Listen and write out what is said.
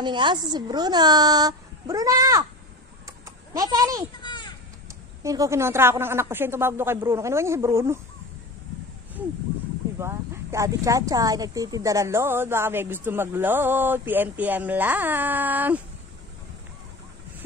Aming aso si Bruno. Bruno! Mekeni! Hindi ko kinontra ako ng anak ko siya yung tumawag doon kay Bruno. Kinuha niya si Bruno. Diba? Si Ate Chacha ay nagtitinda ng load. Baka may gusto mag-load. PM-PM lang.